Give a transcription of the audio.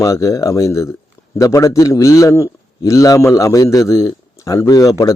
அமைந்தது. இந்த படத்தில் வில்லன் இல்லாமல் அமைந்தது அன்பேவா பட.